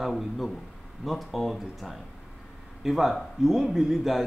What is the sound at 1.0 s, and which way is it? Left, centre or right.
A man's voice, centre.